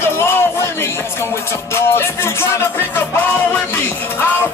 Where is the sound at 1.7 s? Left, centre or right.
Left.